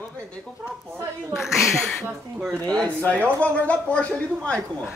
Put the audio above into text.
Vou vender e comprar uma Porsche. Isso aí lá no Isso aí é o valor da Porsche ali do Maicon, ó.